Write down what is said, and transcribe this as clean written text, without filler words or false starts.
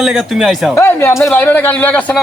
লেগে তুমি আইসাও। এই মেয়ে, আপনার ভাই বেটা গাড়ি লাগাচ্ছে না।